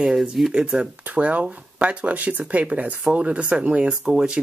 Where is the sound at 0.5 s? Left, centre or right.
Centre.